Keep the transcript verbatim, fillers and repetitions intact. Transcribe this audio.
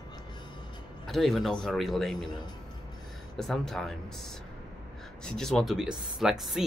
I don't even know her real name, you know. But sometimes she just want to be like C.